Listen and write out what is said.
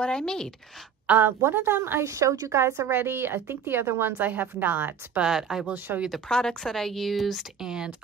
What I made. One of them I showed you guys already. I think the other ones I have not, but I will show you the products that I used and